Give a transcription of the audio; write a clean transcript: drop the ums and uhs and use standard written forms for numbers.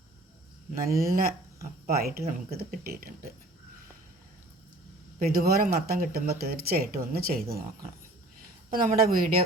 നല്ല അപ്പമായിട്ട് നമുക്കിത് കിട്ടിയിട്ടുണ്ട്. അപ്പോൾ ഇതുപോലെ മത്തൻ കിട്ടുമ്പോൾ തീർച്ചയായിട്ടും ഒന്ന് ചെയ്ത് നോക്കണം. അപ്പോൾ നമ്മുടെ വീഡിയോ.